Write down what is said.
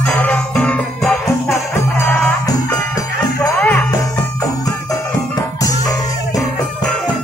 Bareng Bagus Saputra. Goyang.